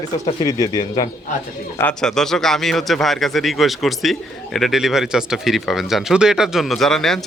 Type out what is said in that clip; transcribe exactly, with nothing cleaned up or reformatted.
চার্জটা ফ্রি দিয়ে দিয়েন যান। আচ্ছা ঠিক আছে। আচ্ছা দর্শক, আমি হচ্ছে ভাইয়ের কাছে রিকোয়েস্ট করছি, এটা ডেলিভারি চার্জটা ফ্রি পাবেন যান, শুধু এটার জন্য যারা নেন।